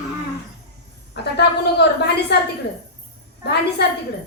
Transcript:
आता टाकू नको, भांडी सार तिकडं, भांडी सार तिकडं.